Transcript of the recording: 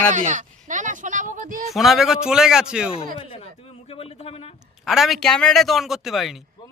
দিয়ে। না না, সোনাবো দিয়ে। সোনা বেগো চলে গেছে ও। তুমি মুখে বললে তো হবে না। আরে আমি ক্যামেরাটাই তো অন করতে পারিনি।